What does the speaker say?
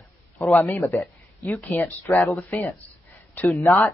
What do I mean by that? You can't straddle the fence. To not